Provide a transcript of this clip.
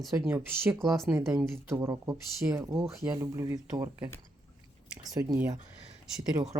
Сьогодні взагалі класний день, вівторок. Вообще, ох, я люблю вівторки. Сьогодні я з 4.